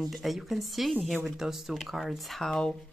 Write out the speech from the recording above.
And you can see in here with those two cards how